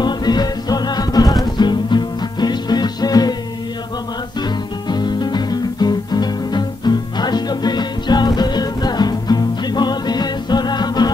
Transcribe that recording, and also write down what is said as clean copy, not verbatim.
Diye soramazsın, hiçbir şey yapamazsın. Aç kapıyı çaldığında kim o diye soramazsın.